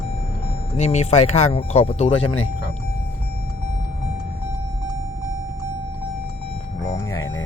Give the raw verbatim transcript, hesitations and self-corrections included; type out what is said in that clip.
นี่มีไฟข้างขอบประตูด้วยใช่ไหมนี่ ครับ ร้องใหญ่เลย